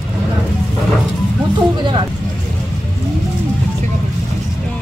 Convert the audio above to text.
보통 그냥. 냄새가 벌써 맛있어.